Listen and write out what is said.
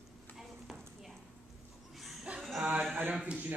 Yeah. I don't think she knows.